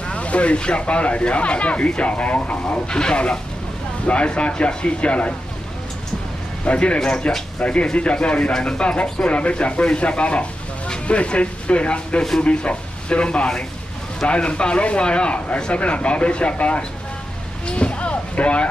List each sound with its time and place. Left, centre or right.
0.1 s speech: left
6.6 s speech: left
12.2 s speech: centre
12.4 s speech: left
17.6 s a sound: left